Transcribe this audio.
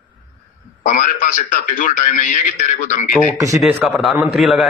हमारे पास इतना फिजूल टाइम नहीं है कि तेरे को धमकी तो किसी देश का प्रधानमंत्री लगा।